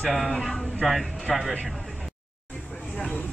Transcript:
Dry version.